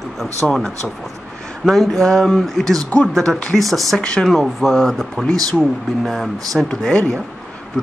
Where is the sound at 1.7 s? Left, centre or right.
Centre.